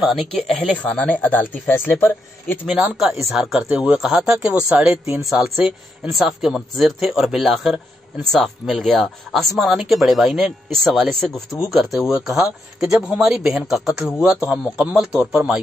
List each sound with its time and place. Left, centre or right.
0.0 s speech: centre
0.8 s speech: centre
2.6 s speech: centre